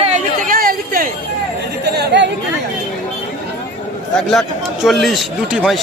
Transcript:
1,40,000 দুটি ভেঁস।